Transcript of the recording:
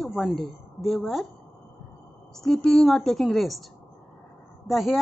One day they were sleeping or taking rest. The hare.